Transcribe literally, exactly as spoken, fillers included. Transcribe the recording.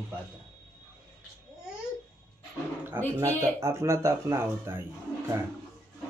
पाता। अपना तो अपना तो अपना होता ही का।